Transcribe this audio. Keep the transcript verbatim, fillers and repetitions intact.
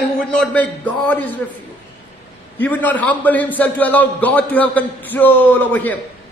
Who would not make God his refuge. He would not humble himself to allow God to have control over him.